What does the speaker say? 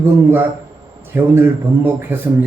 입원과 퇴원을 반복했습니다.